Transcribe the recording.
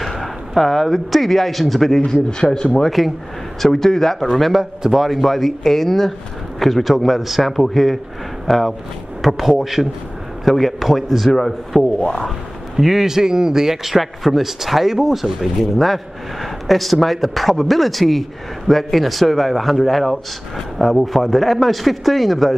The deviation's a bit easier to show some working. So we do that, but remember, dividing by the n, because we're talking about a sample here, our proportion, so we get 0.04. Using the extract from this table, so we've been given that, estimate the probability that in a survey of 100 adults, we'll find that at most 15 of those